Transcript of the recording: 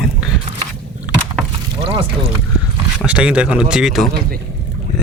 মাছটা কিন্তু এখনো জীবিত।